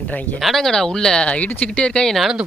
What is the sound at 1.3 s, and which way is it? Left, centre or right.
Speech, left.